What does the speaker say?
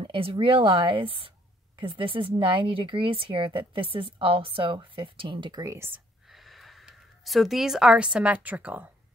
Is realize, because this is 90 degrees here, that this is also 15 degrees. So these are symmetrical.